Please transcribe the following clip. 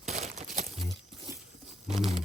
นี่